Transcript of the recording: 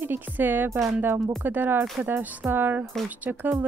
Şimdilik ise benden bu kadar arkadaşlar. Hoşça kalın.